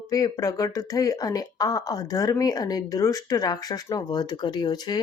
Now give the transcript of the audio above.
પ્રગટ થઈ અને આ અધર્મી અને દુષ્ટ રાક્ષસનો વધ કર્યો છે.